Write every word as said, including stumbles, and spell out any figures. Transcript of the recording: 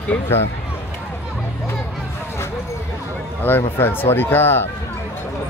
Okay. Hello, my friend. สวัสดีครับ.